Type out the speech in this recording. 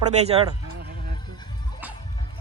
આપણે બે જાવ હેડો.